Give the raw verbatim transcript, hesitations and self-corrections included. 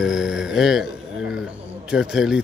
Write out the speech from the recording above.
E eh, certe elite.